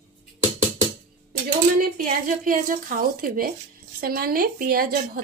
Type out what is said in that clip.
ଯେଉଁମାନେ ପିଆଜ ଫିଆଜ ଖାଉଥିବେ, ସେମାନେ ପିଆଜ।